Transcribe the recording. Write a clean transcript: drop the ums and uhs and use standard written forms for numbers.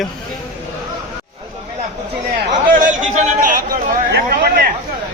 એક નંબર ને.